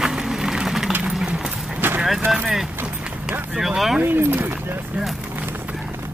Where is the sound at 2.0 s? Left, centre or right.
Centre.